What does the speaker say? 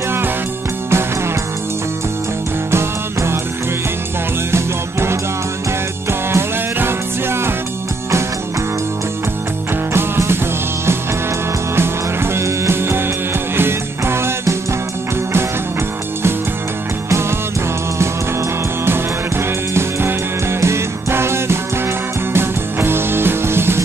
Anarchy in Poland to Buda nietolerancja. Anarchy in Poland. Anarchy in Poland.